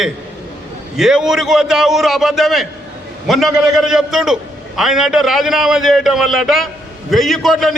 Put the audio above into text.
ఏ ఊరికి పోతే ఆ ఊరు అబద్ధమే. మొన్న ఒక దగ్గర చెప్తుండు ఆయన అంటే రాజీనామా చేయటం వల్లట 1000 కోట్ల.